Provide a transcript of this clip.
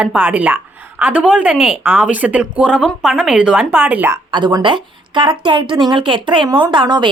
പാടില്ല. അതുപോലെ തന്നെ ആവശ്യത്തിൽ കുറവും പണം എഴുതുവാൻ പാടില്ല. അതുകൊണ്ട് കറക്റ്റായിട്ട് നിങ്ങൾക്ക് എത്ര എമൗണ്ട് ആണോ.